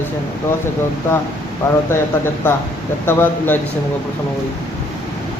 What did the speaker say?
10, 11টা, 12টা, 1টা, 1:30, 1:30 বজাত ওলাই দিছে মোক অপাৰেশ্যন কৰি।